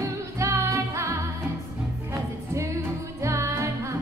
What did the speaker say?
Too darn hot, 'cause it's too darn hot.